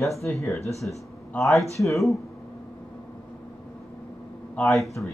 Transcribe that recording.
Gets to here. This is I2, I3.